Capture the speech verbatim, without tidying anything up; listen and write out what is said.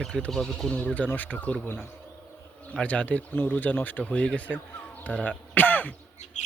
ইচ্ছাকৃতভাবে কোনো রোজা নষ্ট করব না। আর যাদের কোনো রোজা নষ্ট হয়ে গেছে তারা।